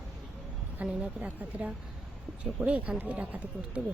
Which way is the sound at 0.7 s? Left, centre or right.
Right.